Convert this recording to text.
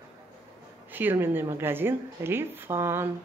Фирменный магазин «Рифан».